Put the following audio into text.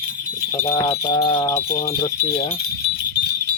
चला, आता आपण रस्ते या.